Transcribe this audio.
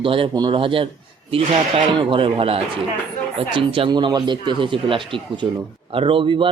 14,000, 15,000, 30,000 টাকা দামের ঘরের ভাড়া আছে। আর চিংচাঙ্গুন আবার দেখতে এসেছে প্লাস্টিক কুচোনো। আর রবিবার।